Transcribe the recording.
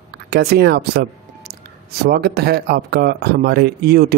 कैसे हैं आप सब? स्वागत है आपका हमारे YouTube।